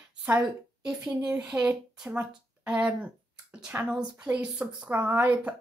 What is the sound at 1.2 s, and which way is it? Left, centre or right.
Speech, centre.